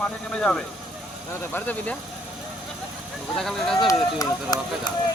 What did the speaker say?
মাঠে নেমে যাবে। বাড়িতে যাবি না? কালকে কাজ যাবি তুই তোর।